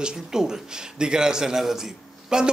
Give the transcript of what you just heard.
Strutture di carattere narrativo. Quando